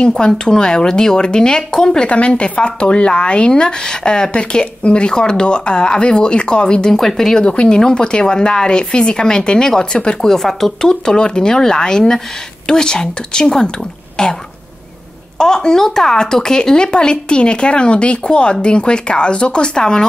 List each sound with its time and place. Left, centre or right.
0.0 s speech: centre
2.0 s speech: left
6.9 s speech: centre
7.4 s speech: left
10.2 s speech: centre
10.9 s speech: left